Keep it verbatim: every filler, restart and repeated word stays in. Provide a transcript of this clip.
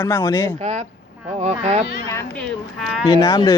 บ้างวันนี้ ครับพอครับ มีน้ำดื่มค่ะ มีน้ำดื่ม